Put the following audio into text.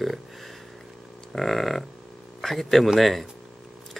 하기 때문에.